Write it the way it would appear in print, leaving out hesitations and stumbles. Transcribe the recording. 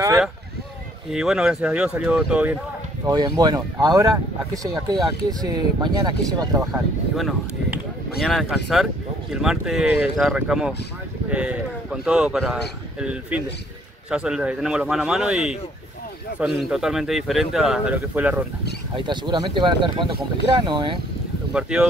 Sea. Y bueno, gracias a Dios salió todo bien. Todo bien, bueno, ahora, mañana a qué se va a trabajar? Y bueno, mañana descansar y el martes ya arrancamos con todo para el fin de. Ya tenemos los mano a mano y son totalmente diferentes a lo que fue la ronda. Ahí está, seguramente van a estar jugando con Belgrano, ¿eh? Un partido.